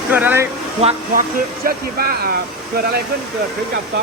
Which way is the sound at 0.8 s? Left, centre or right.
Right.